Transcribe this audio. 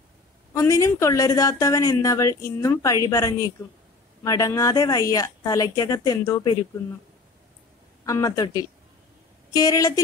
ഒന്നിനും കൊള്ളരുതാത്തവനെന്നവൾ ഇന്നും പഴി പറഞ്ഞേക്കും. മടങ്ങാതെ വയ്യ, തലയ്ക്കകത്തെന്തോ പെരുക്കുന്നു. അമ്മത്തൊട്ടിൽ. കേരളത്തിൽ.